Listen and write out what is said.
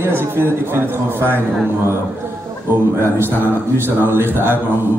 Yes, ik vind het gewoon fijn om, ja, nu staan alle lichten uit, maar om